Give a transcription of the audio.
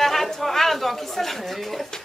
Hát, ha állandóan kiszaladtok.